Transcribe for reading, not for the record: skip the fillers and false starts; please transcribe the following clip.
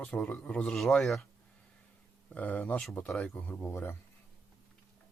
Просто розряджає нашу батарейку, грубо говоря.